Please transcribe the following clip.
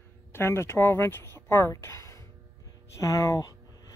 10 to 12 inches apart. So.